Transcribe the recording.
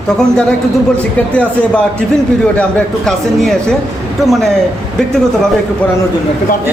তখন যারা একটু দুর্বল শিক্ষার্থী আছে বা টিফিন পিরিয়ডে আমরা একটু কাছে নিয়ে এসে একটু মানে ব্যক্তিগতভাবে একটু পড়ানোর জন্য একটু বাড়তি।